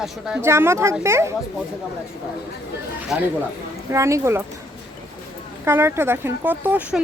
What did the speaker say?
জামা থাকবে রানী গোলাপ। রানী গোলাপ। কালারটা দেখেন কত সুন্দর।